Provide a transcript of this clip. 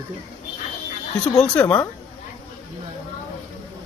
কিছু বলছে মা?